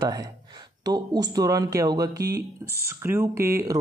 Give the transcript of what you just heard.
है। तो उस दौरान क्या होगा कि स्क्रू के